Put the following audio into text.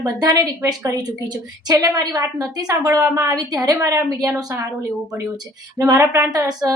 બધાને રિક્વેસ્ટ કરી ચૂકી છું. છેલ્લે મારી વાત નથી સાંભળવામાં આવી ત્યારે મારે આ મીડિયાનો સહારો લેવો પડ્યો છે અને મારા પ્રાંત.